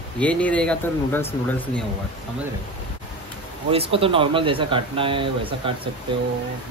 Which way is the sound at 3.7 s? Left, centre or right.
Centre.